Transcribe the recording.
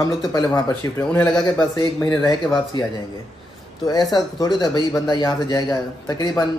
हम लोग तो पहले वहाँ पर शिफ्ट हुए, उन्हें लगा कि बस एक महीने रह के वापसी आ जाएंगे। तो ऐसा थोड़ी होता है भाई, बंदा यहाँ से जाएगा, तकरीबन।